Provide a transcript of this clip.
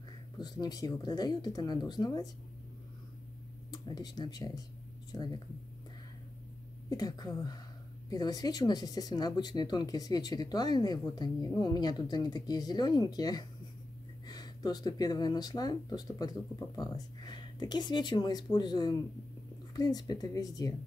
Просто не все его продают, это надо узнавать, лично общаясь с человеком. Итак, первые свечи у нас, естественно, обычные тонкие свечи ритуальные. Вот они. Ну, у меня тут они такие зелененькие. То, что первое нашла, то, что под руку попалось. Такие свечи мы используем, в принципе, это везде.